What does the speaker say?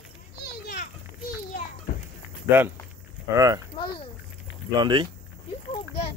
Done. All right. Moses. Blondie. You hold this.